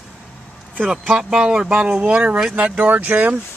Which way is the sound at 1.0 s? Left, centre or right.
Centre.